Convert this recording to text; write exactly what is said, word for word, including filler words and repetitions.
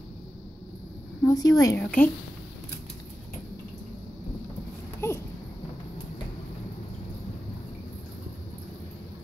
I'll see you later, okay? Hey.